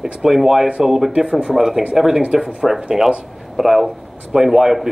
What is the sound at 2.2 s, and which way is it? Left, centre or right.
Speech, right.